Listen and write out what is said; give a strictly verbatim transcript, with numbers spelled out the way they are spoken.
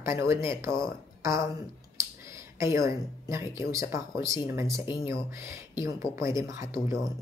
Panood nito, um, ayun, nakikiusap ako kung sino man sa inyo yung po pwede makatulong.